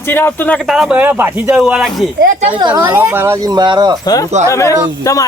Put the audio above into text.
આવતું ના કે તારા બૈરા ભાજી જાય ઉવા રાખજે. એ ચમ લડો લે? બાલાજી મારો. હા? હું તો તમે.